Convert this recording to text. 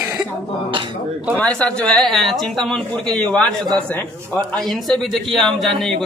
तो हमारे साथ जो है चिंतामनपुर के ये वार्ड सदस्य हैं और इनसे भी देखिए हम जानने की।